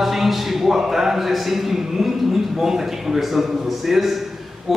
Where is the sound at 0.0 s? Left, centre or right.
Centre.